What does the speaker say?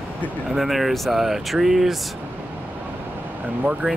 And then there's trees and more green.